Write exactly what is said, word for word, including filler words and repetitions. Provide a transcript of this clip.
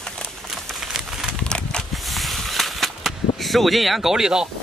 十五斤盐搞里头。